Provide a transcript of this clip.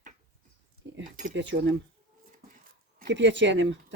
Кип'яченим. Кип'яченим.